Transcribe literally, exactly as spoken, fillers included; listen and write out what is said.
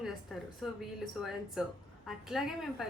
చేస్తారు. సో వీళ్ళు so and so, అట్లాగే మేము.